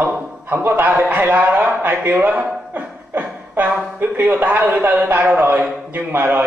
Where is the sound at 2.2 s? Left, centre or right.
Right.